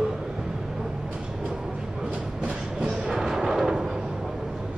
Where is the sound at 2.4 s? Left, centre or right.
Right.